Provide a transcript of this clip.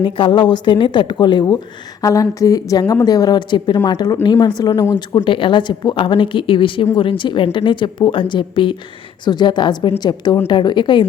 కళ్ళ వస్తేనే తట్టుకోలేవు. అలాంటి జంగమ దేవరవారు చెప్పిన మాటలు నీ మనసులోనే ఉంచుకుంటే ఎలా చెప్పు, అవనికి ఈ విషయం గురించి వెంటనే చెప్పు అని చెప్పి సుజాత హస్బెండ్ చెప్తూ ఉంటాడు. ఇక.